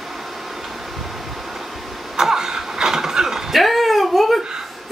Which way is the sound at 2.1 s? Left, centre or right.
Centre.